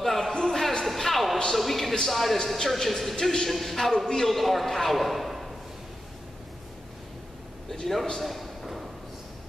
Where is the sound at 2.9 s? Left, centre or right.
Centre.